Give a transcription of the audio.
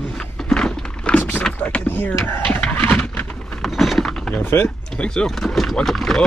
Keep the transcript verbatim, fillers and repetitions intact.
Put some stuff back in here. You gonna fit? I think so. Like a glove.